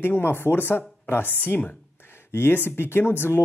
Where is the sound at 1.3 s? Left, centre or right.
Left.